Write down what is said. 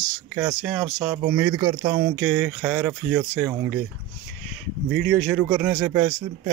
कैसे हैं आप सब? उम्मीद करता हूं कि खैर आफ़ियत से होंगे। वीडियो शुरू करने से।